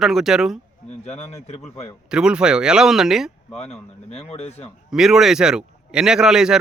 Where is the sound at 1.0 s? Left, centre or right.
Left.